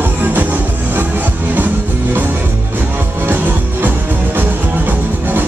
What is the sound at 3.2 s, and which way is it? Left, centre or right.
Music, right.